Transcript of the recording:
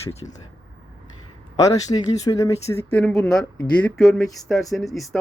Şekilde. Araçla ilgili söylemek istediklerim bunlar. Gelip görmek isterseniz İstanbul.